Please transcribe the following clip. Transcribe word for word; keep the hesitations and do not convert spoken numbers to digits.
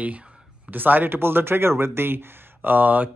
Decided to pull the trigger with the uh,